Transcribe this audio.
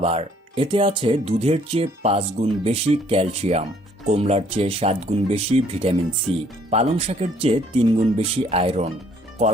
এতে আছে দুধের চেয়ে 5 গুণ বেশি ক্যালসিয়াম, কমলার চেয়ে 7 গুণ বেশি ভিটামিন সি, পালং শাকের চেয়ে 3 গুণ বেশি আয়রন।